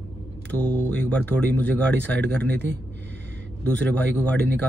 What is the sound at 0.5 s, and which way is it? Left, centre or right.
A man's voice, centre.